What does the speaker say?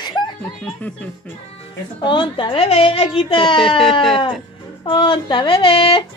¿Onta, bebé? Aquí está. ¿Onta, bebé?